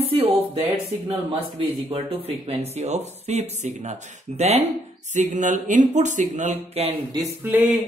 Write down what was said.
Of that signal must be equal to frequency of sweep signal. Then signal, input signal can display.